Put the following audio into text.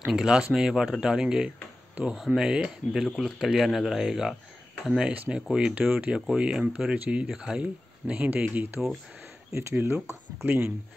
गिलास में ये वाटर डालेंगे तो हमें ये बिल्कुल क्लियर नज़र आएगा, हमें इसमें कोई डर्ट या कोई इम्प्योरिटी दिखाई नहीं देगी, तो it will look clean.